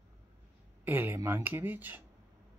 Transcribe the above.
L. Mankiewicz.